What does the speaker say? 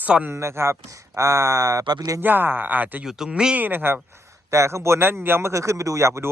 ซอนนะครับ ปลาปิเลียนย่าอาจจะอยู่ตรงนี้นะครับ แต่ข้างบนนั้นยังไม่เคยขึ้นไปดูอยากไปดู